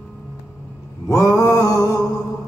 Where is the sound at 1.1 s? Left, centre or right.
Left.